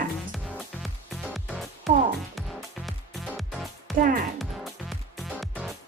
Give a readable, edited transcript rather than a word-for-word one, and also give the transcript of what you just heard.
Hog, tag.